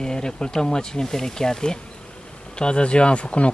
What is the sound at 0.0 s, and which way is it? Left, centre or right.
Speech, centre.